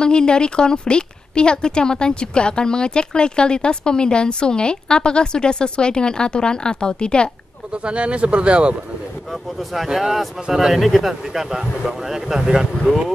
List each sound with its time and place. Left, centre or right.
0.0 s a woman's voice: centre
7.7 s speech: right
9.3 s a man's voice: centre